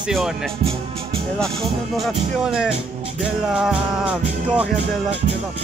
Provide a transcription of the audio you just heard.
È la commemorazione della vittoria della